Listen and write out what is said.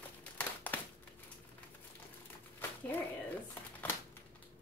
Here is